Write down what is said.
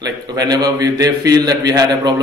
Like whenever they feel that we had a problem.